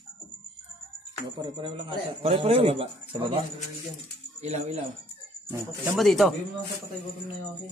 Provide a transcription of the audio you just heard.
Pare-pareho lang ata. Pare-pareho eh. Sa baba. Ilaw, ilaw. Saan ba dito? Sabihin mo lang sa patay gutom na yun.